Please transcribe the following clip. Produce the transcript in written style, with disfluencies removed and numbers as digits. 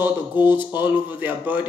All the golds all over their body.